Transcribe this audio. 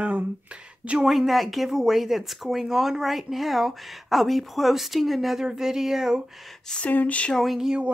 Join that giveaway that's going on right now. I'll be posting another video soon showing you